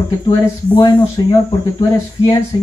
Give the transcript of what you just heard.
Porque tú eres bueno, Señor, porque tú eres fiel, Señor.